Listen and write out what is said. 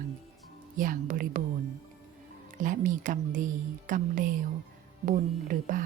อย่างบริบูรณ์ และมีกรรมดี กรรมเลว บุญหรือบาป